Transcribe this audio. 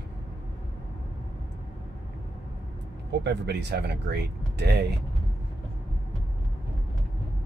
Hope everybody's having a great day.